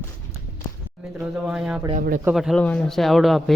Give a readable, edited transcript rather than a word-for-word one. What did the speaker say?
મિત્રો, જો અહીંયા આપણે કપાટ હલવાનો છે આવડો આ.